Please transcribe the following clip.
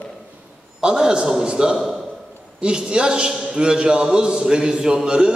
Anayasamızda ihtiyaç duyacağımız revizyonları